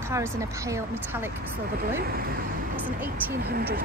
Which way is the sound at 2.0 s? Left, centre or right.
Right.